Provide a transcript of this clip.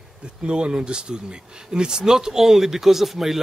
That no one understood me. And it's not only because of my